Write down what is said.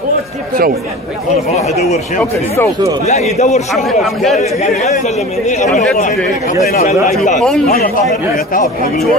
So أنا بروح أدور شمس. Okay, so لا يدور شهرة. I'm here today. ما اتكلم هني. I'm here today to only أنا قاهرني أتابع.